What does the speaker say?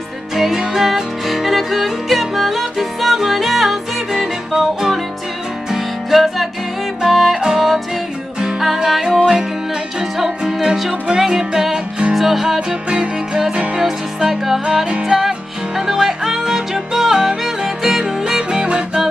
The day you left, and I couldn't give my love to someone else, even if I wanted to. 'Cause I gave my all to you. I lie awake at night just hoping that you'll bring it back. So hard to breathe because it feels just like a heart attack. And the way I loved you, boy, really didn't leave me with a